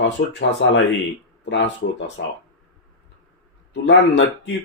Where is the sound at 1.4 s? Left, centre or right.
Left.